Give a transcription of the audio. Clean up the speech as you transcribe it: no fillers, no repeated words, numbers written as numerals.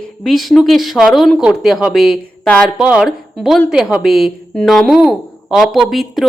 বিষ্ণুকে স্মরণ করতে হবে। তারপর বলতে হবে, নমো অপবিত্র।